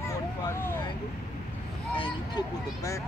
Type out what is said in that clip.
45-degree angle, and you kick with the back.